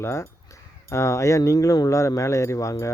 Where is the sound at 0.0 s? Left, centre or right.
Left.